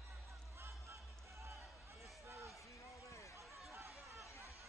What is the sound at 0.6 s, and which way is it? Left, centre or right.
Music, right.